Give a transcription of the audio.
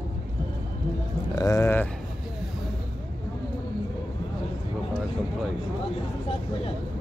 We'll find some place.